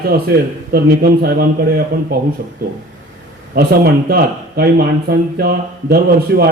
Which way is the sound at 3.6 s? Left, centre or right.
Right.